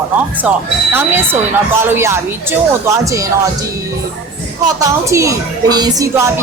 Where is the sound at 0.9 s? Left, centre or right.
Centre.